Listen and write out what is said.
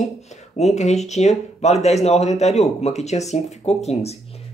O 1 que a gente tinha vale 10 na ordem anterior. Como aqui tinha 5, ficou 15.